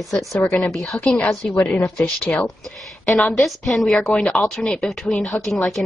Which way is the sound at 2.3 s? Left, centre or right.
Left.